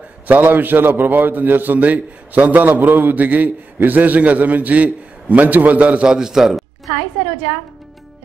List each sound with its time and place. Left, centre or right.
0.3 s a man's voice: right
6.0 s a man's voice: centre